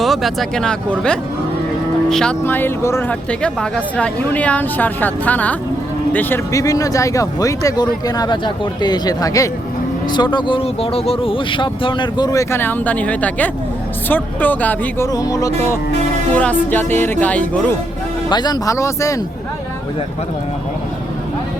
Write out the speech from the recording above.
বেচা কেনা করবে। 7 মাইল গরুর হাট থেকে বাগআঁচড়া ইউনিয়ন, শার্শা থানা, দেশের বিভিন্ন জায়গা হইতে গরু কেনা বেচা করতে এসে থাকে। ছোট গরু, বড় গরু, সব ধরনের গরু এখানে আমদানি হয়ে থাকে। ছোট্ট গাভী গরু, মূলত কুরাস জাতের গাই গরু। ভাইজান ভালো আছেন?